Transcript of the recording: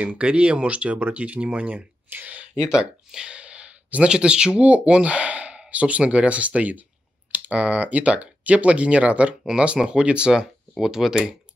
In Korea, можете обратить внимание. Итак, значит, из чего он, собственно говоря, состоит? Итак, теплогенератор у нас находится вот в этой